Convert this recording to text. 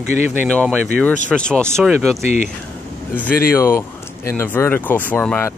Good evening to all my viewers. First of all, sorry about the video in the vertical format.